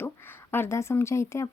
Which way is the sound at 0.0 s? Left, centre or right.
Left.